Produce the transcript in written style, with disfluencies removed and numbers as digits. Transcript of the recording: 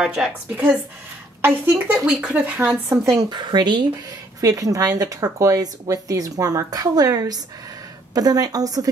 Projects, because I think that we could have had something pretty if we had combined the turquoise with these warmer colors, but then I also think